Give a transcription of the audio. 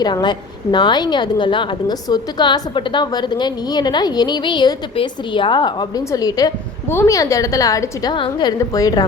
நாய்ங்க அதுங்கெல்லாம் அதுங்க சொத்துக்கு ஆசைப்பட்டு தான் வருதுங்க, நீ என்னன்னா என்னையவே எதிர்த்து பேசுறியா அப்படின்னு சொல்லிட்டு பூமி அந்த இடத்துல அடிச்சுட்டு அங்கேருந்து போயிடுறாங்க.